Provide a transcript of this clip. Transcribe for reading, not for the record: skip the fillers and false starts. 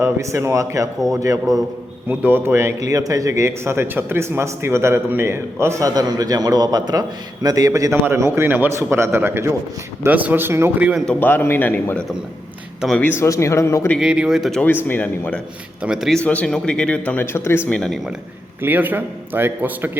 વિશેનો આખે આખો જે આપણો મુદ્દો હતો એ અહીં ક્લિયર થાય છે કે એક સાથે 36 માસથી વધારે તમને અસાધારણ રજા મળવાપાત્ર નથી. એ પછી તમારે નોકરીના વર્ષ ઉપર આધાર રાખે. જો 10 વર્ષની નોકરી હોય ને તો 12 મહિનાની મળે તમને. તમે 20 વર્ષની હળંગ નોકરી કરી હોય તો 24 મહિનાની મળે. તમે 30 વર્ષની નોકરી કરી હોય તો તમને 36 મહિનાની મળે. ક્લિયર છે? તો આ એક કોષ્ટક.